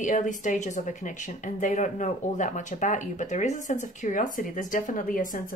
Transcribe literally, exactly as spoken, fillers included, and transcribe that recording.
The early stages of a connection and they don't know all that much about you, but there is a sense of curiosity. There's definitely a sense of